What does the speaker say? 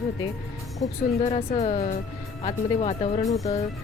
होते. खूप सुंदर असं आतमध्ये वातावरण होतं.